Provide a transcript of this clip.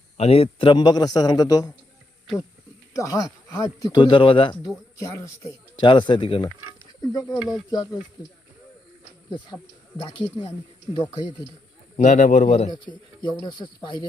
आणि त्र्यंबक रस्ता सांगता तो? तो हा हा तो दरवाजा. चार रस्ते. चार रस्ता आहे तिकडनं. गडाला चार रस्ते. ते साप दाखीत नाही आम्ही, डोकं येते. नाही नाही, बरोबर आहे. एवढंच पाहिजे.